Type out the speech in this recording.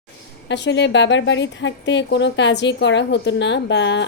আসলে বাবার বাড়ি থাকতে কোনো কাজই করা হতো না বা।